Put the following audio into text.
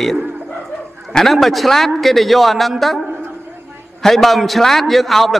ទៀត។ អាហ្នឹងបើឆ្លាតគេទៅយកអាហ្នឹងទៅ ហើយបើមិនឆ្លាតយើងអោប។